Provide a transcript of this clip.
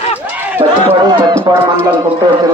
పత్తిపాడు మండలం, గుంటూరు జిల్లా.